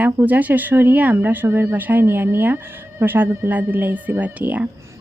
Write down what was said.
পূজা শেষ করিয়া আমরা সবের বাসায় নিয়া নিয়া প্রসাদগুলা দিলাইছি বাটিয়া।